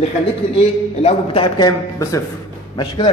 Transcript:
اللي خلت لي الايه؟ ال output بتاعي بكام؟ بصفر. ماشي كده.